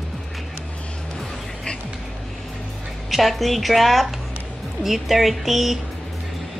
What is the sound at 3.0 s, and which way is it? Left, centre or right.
A woman's voice, centre.